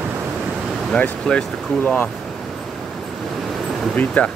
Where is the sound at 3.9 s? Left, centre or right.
Centre.